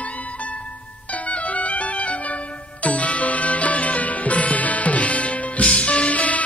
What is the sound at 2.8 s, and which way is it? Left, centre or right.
Music, left.